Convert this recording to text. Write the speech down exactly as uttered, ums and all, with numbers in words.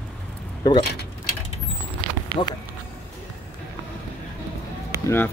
Here we go. Okay. Now.